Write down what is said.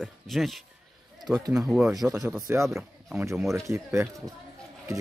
Gente, tô aqui na rua JJ Seabra, onde eu moro aqui, perto aqui de